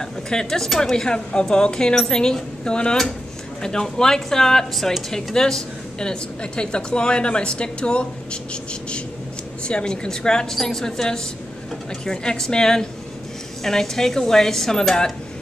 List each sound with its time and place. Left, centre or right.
0.0 s speech: centre
9.7 s speech: centre